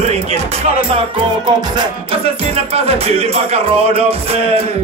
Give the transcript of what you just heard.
Drinkit, kaadetaan kookokse. Jos et sinne pääse, tyyli vaikka Rodokseen.